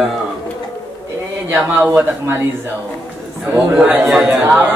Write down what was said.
Jamaa huwa atakumaliza huo.